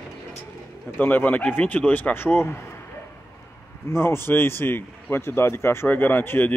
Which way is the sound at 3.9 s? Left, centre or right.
Left.